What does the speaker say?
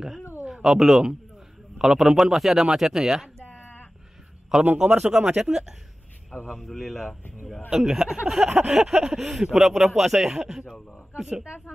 Belum. Oh, belum. Kalau perempuan pasti ada macetnya ya. Ada. Kalau Bang Komar suka macet nggak? Alhamdulillah enggak. Enggak. Pura-pura puasa ya. Insyaallah. Kabita.